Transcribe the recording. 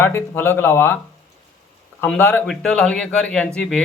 मराठीत फलक लावा. आमदार विठ्ठल हलगेकर यांची भेट.